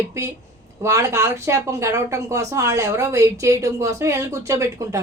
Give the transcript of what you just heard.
చెప్పి వాళ్ళ కాలక్షేపం గడవటం కోసం, వాళ్ళు ఎవరో వెయిట్ చేయటం కోసం వీళ్ళని కూర్చోబెట్టుకుంటారు.